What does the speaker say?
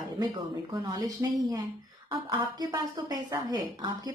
बारे में गवर्नमेंट को नॉलेज नहीं है। अब आपके पास तो पैसा है, आपके।